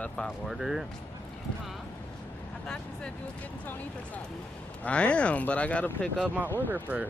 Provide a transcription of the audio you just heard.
If I ordered. Huh? I thought you said you was getting Tony for something. I am, but I gotta pick up my order first.